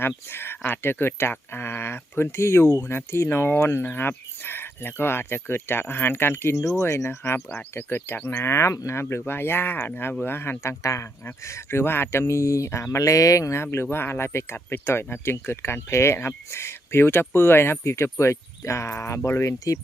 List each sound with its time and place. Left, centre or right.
0.3 s speech: left
7.7 s speech: left
8.4 s speech: left
10.6 s speech: left
13.6 s speech: left